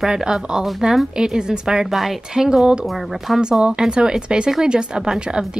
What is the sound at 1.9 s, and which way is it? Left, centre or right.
Speech, centre.